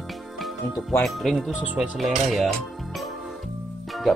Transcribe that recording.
Untuk white ring itu sesuai selera ya, nggak.